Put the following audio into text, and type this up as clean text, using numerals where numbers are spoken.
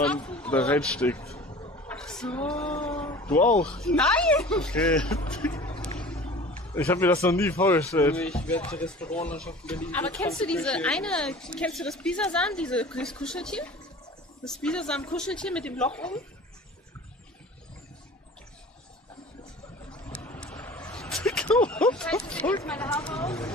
Da reinsteckt. Ach so. Du auch? Nein! Okay. Ich habe mir das noch nie vorgestellt. Ich werde die Restaurantlandschaft in Berlin. Aber kennst du diese eine, kennst du das Bisasam, dieses Kuscheltier? Das Bisasam-Kuscheltier mit dem Loch oben? What the fuck? Meine Haare aus.